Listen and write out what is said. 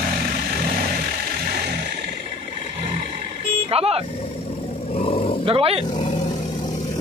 का बात? देखो भाई।